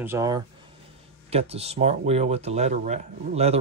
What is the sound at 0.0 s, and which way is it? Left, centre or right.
Speech, centre.